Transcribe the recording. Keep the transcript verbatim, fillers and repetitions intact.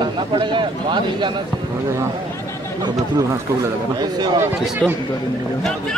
किसको?